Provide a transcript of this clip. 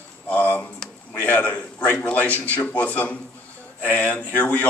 We had a great relationship with them, and here we